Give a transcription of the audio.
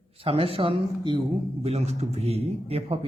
Summation u belongs to V f of.